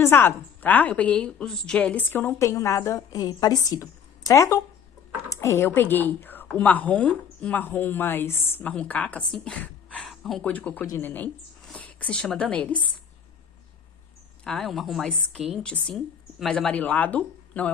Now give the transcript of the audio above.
Utilizado, tá? Eu peguei os geles que eu não tenho nada parecido, certo? Eu peguei o marrom, um marrom mais marrom caca, assim, marrom cor de cocô de neném, que se chama Danelis. Tá? É um marrom mais quente, assim, mais amarelado. Não é